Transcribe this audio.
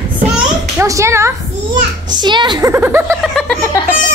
Zoo siab los? Siab.